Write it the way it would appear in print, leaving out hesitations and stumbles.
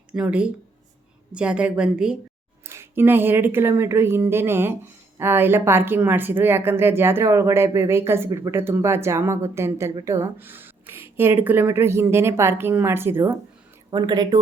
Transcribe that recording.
ನೋಡಿ, ಜಾತ್ರೆಗೆ ಬಂದ್ವಿ. ಇನ್ನು 2 ಕಿಲೋಮೀಟ್ರ್ ಹಿಂದೆಯೇ ಎಲ್ಲ ಪಾರ್ಕಿಂಗ್ ಮಾಡಿಸಿದ್ರು. ಯಾಕಂದರೆ ಜಾತ್ರೆ ಒಳಗಡೆ ವೆಹಿಕಲ್ಸ್ ಬಿಟ್ಬಿಟ್ರೆ ತುಂಬ ಜಾಮ್ ಆಗುತ್ತೆ ಅಂತೇಳ್ಬಿಟ್ಟು 2 ಕಿಲೋಮೀಟ್ರ್ ಹಿಂದೆಯೇ ಪಾರ್ಕಿಂಗ್ ಮಾಡಿಸಿದ್ರು. ಒಂದು ಕಡೆ ಟೂ.